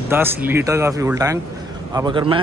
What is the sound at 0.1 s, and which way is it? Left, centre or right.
Speech, centre.